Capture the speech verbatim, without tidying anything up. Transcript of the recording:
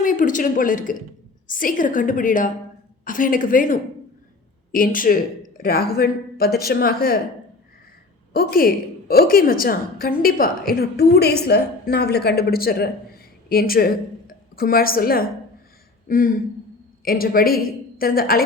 பிடிச்சிடும் போல இருக்கு. சீக்கிரம் கண்டுபிடிடா, அவன் எனக்கு வேணும் என்று ராகவன் பதற்றமாக, ஓகே ஓகே மச்சான், கண்டிப்பாக இன்னும் டூ டேஸில் நான் அவளை கண்டுபிடிச்சிடுறேன் என்று குமார் சொல்ல, ம் என்றபடி தனது அலை.